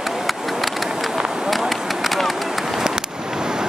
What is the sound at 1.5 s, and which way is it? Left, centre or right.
Run, centre.